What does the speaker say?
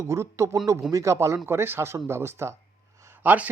গুরুত্বপূর্ণ ভূমিকা পালন করে শাসন ব্যবস্থা। আর।